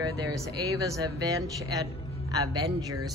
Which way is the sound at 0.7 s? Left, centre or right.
Centre.